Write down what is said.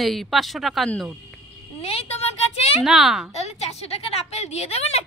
এই 500 টাকার নোট নেই তোমার কাছে? না। তাহলে 400 টাকার আপেল দিয়ে দেবে না?